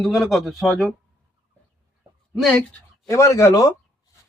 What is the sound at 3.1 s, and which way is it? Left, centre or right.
Speech, left.